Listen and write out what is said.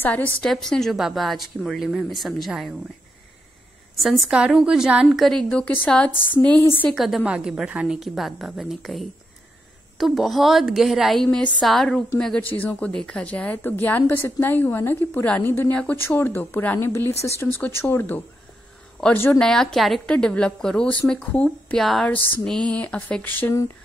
सारे स्टेप्स हैं जो बाबा आज की मुरली में हमें समझाए हुए हैं। संस्कारों को जानकर एक दो के साथ स्नेह से कदम आगे बढ़ाने की बात बाबा ने कही। तो बहुत गहराई में, सार रूप में अगर चीजों को देखा जाए तो ज्ञान बस इतना ही हुआ ना कि पुरानी दुनिया को छोड़ दो, पुराने बिलीफ सिस्टम्स को छोड़ दो और जो नया कैरेक्टर डेवलप करो उसमें खूब प्यार, स्नेह, अफेक्शन।